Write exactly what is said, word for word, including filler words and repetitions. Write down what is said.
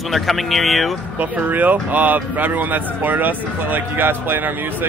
When they're coming near you. But for real, uh, for everyone that supported us and play, like you guys playing our music.